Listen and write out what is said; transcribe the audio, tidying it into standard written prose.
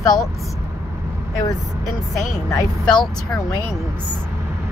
Felt, it was insane. I felt her wings.